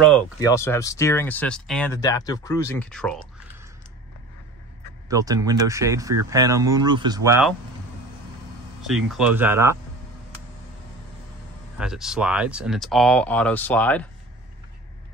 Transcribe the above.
Rogue. You also have steering assist and adaptive cruising control. Built-in window shade for your pano moonroof as well. So you can close that up as it slides, and it's all auto slide.